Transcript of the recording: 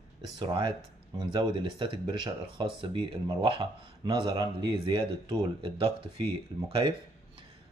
السرعات ونزود ال static pressure الخاص بالمروحة نظرا لزيادة طول ال duct في المكيف.